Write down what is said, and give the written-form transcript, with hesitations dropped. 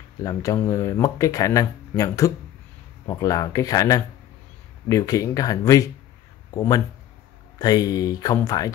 Làm cho người mất cái khả năng nhận thức hoặc là cái khả năng điều khiển cái hành vi của mình. Thì không phải.